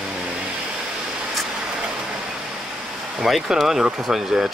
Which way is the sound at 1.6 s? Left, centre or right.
Centre.